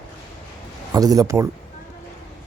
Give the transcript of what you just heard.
അത് ചിലപ്പോൾ.